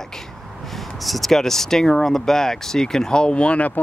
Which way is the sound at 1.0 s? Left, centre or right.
Centre.